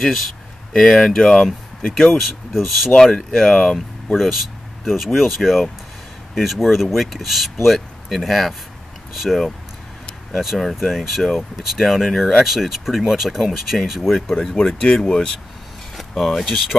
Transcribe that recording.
And it goes, those slotted, where those wheels go, is where the wick is split in half. So that's another thing. So it's down in here. Actually, it's pretty much like almost changed the wick, but what it did was I just tried.